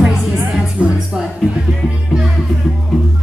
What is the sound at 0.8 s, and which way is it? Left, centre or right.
Music, right.